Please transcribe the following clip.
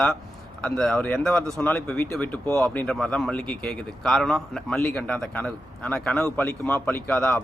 அந்த அவர் எந்த வார்த்தை சொன்னாலும் இப்போ வீட்டை விட்டு போ அப்படின்ற மாதிரி தான் மல்லிக்கு கேட்குது. காரணம் மல்லி கண்ட அந்த கனவு. ஆனால் கனவு பலிக்குமா பலிக்காதா?